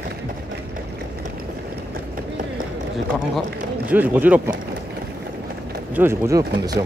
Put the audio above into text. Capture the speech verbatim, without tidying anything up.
時間がじゅうじごじゅうろっぷん。じゅうじごじゅうろっぷんですよ。